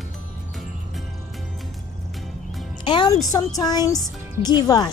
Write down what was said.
And sometimes give us.